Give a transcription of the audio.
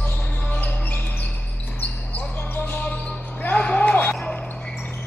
Brawo!